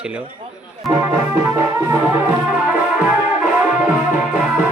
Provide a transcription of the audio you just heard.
ছিল।